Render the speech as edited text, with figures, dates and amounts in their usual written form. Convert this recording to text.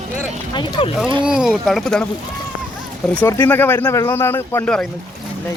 ഓ, തണുപ്പ് തണുപ്പ്. റിസോർട്ടിൽ നിന്നൊക്കെ വരുന്ന വെള്ളം എന്നാണ് പണ്ട് പറയുന്നത്.